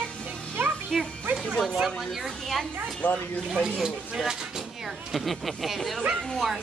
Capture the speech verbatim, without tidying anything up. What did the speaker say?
Here, you want some on your hand? A lot of your facial Put it up in here. Okay, a little bit more.